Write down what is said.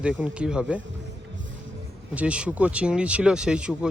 দেখুন কিভাবে যে শুকো চিংড়ি ছিল সেই শুকো।